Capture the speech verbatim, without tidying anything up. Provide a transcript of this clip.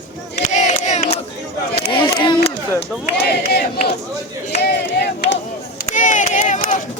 Голосніше, давай. Теремок! Теремок!